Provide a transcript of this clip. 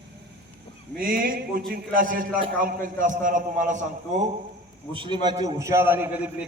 मी coaching क्लासेसला काम करीत असताना तुम्हाला सांगतो, मुस्लिमाचे हुशार आणि गरीब.